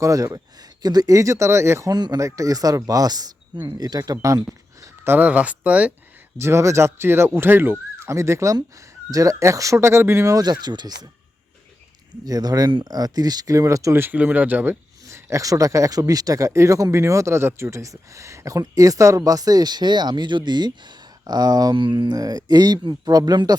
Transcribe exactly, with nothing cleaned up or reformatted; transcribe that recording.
করা যাবে। কিন্তু এই যে তারা এখন মানে একটা এসআর বাস, হুম, এটা একটা ব্র্যান্ড, তারা রাস্তায় যেভাবে যাত্রী এরা উঠাইলো, আমি দেখলাম যে এরা একশো টাকার বিনিময়েও যাত্রী উঠাইছে। যে ধরেন তিরিশ কিলোমিটার চল্লিশ কিলোমিটার যাবে, একশো টাকা একশো বিশ টাকা এইরকম বিনিময়েও তারা যাত্রী উঠাইছে। এখন এসআর বাসে এসে আমি যদি এই প্রবলেমটা।